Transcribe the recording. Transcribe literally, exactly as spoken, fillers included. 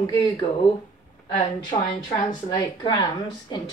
Google and try and translate grams into